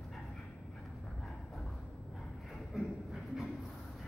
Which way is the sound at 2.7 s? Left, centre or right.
Centre.